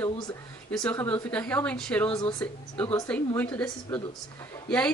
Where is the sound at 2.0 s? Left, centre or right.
Left.